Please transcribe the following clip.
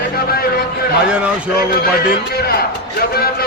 माझे नाव शिवाभाऊ पाटील.